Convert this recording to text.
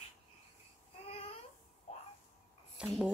Thằng bố.